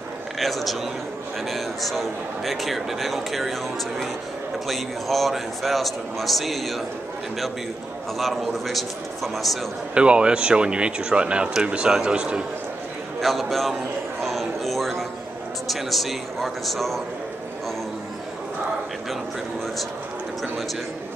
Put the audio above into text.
As a junior, and then so that character, they're gonna carry on to me to play even harder and faster my senior year, and there'll be a lot of motivation for myself. Who all else showing you interest right now, too, besides those two? Alabama, Oregon, Tennessee, Arkansas, and them pretty much it.